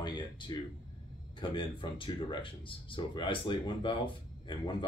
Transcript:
It to come in from two directions. So if we isolate one valve and one